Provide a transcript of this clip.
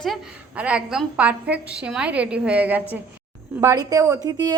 আর একদম পারফেক্ট সেমাই রেডি হয়ে গেছে। বাড়িতে অতিথি।